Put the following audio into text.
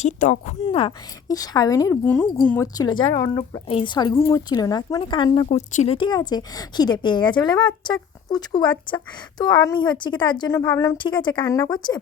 তখন না এই সায়নের বুনু ঘুমোচ্ছিলো, যার অন্ন এই সরি ঘুমোচ্ছিলো না, মানে কান্না করছিলো, ঠিক আছে, খিদে পেয়ে গেছে বলে বাচ্চা, পুচকু বাচ্চা। তো আমি হচ্ছে কি তার জন্য ভাবলাম ঠিক আছে কান্না করছে।